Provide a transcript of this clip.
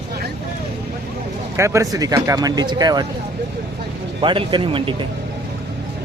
काय परिस्थिती काका मंडीची? काय वाटत, वाढेल का नाही मंडी काय?